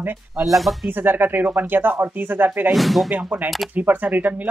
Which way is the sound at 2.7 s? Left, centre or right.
Centre.